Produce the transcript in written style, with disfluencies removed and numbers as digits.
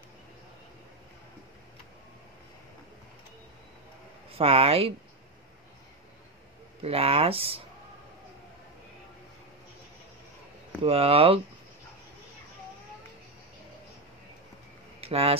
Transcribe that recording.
5 plus 12 plus